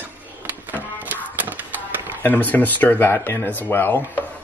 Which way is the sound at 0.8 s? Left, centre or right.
Right.